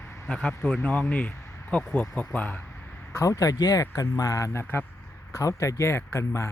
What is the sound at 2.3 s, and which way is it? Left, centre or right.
Speech, left.